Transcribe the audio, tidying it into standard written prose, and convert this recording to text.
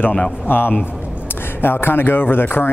Don't know. I'll kind of go over the current